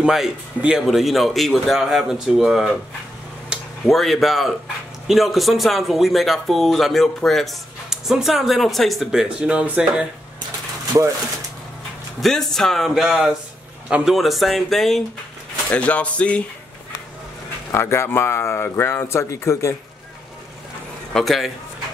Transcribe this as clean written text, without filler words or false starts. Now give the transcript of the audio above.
Might be able to, you know, eat without having to worry about, you know, because sometimes when we make our foods, our meal preps, sometimes they don't taste the best, you know what I'm saying? But this time, guys, I'm doing the same thing. As y'all see, I got my ground turkey cooking, okay?